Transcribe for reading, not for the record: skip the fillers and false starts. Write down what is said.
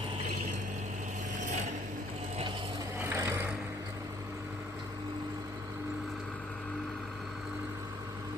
(no speech)